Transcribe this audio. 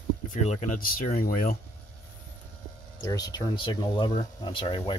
If you're looking at the steering wheel, there's a turn signal lever. I'm sorry, wiper.